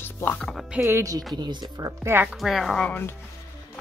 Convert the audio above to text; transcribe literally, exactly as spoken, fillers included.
Just block off a page. You can use it for a background.